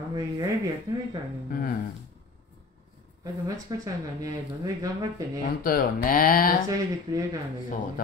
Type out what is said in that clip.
あんまりライブやってないからね。うん。あと、まちこちゃんがね、どんだけ頑張ってね。本当よね。立ち上げてくれるかなんだけどね。そう。